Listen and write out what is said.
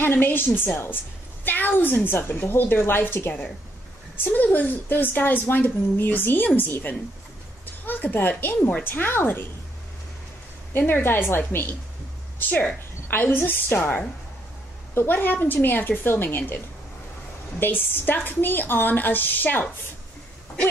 Animation cells, thousands of them to hold their life together. Some of those guys wind up in museums even. Talk about immortality. Then there are guys like me. Sure, I was a star, but what happened to me after filming ended? They stuck me on a shelf.